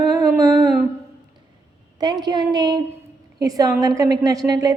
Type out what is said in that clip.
Thank you అండి. ఈ song కనుక మీకు నచ్చినట్లయితే.